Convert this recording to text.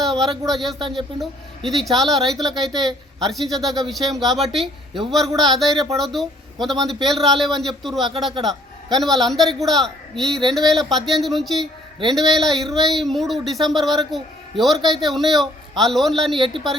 వరకు కూడా చేస్తా అని చెప్పిండు. ఇది చాలా రైతులకైతే హర్షించదగ్గ విషయం కాబట్టి ఎవ్వరు కూడా అధైర్యపడొద్దు. కొంతమంది పేర్లు రాలేవని చెప్తుర్రు అక్కడక్కడ, కానీ వాళ్ళందరికీ కూడా ఈ 2018 నుంచి 2023 డిసెంబర్ వరకు ఎవరికైతే ఉన్నాయో ఆ లోన్లన్నీ ఎట్టి